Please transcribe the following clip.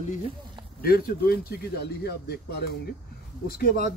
जाली है, 1.5 से 2 इंची की जाली है, आप देख पा रहे होंगे। उसके बाद।